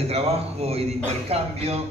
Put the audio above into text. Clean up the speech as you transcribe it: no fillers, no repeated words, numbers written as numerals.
De trabajo y de intercambio.